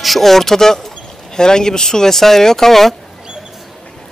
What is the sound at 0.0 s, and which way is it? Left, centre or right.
Speech, centre.